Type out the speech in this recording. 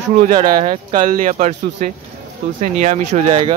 शुरू हो जा रहा है कल या परसों से, तो उससे निरामिष हो जाएगा।